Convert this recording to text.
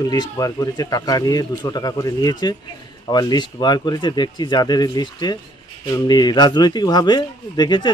List বার করেছে, টাকা নিয়ে 200 টাকা করে নিয়েছে, আবার লিস্ট বার করেছে। দেখছি যাদের লিস্টে এমনি রাজনৈতিকভাবে দেখেছে।